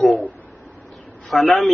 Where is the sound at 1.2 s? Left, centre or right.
Centre.